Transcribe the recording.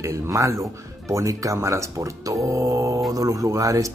El malo pone cámaras por todos los lugares.